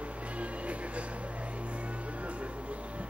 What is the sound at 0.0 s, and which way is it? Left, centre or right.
Music, right.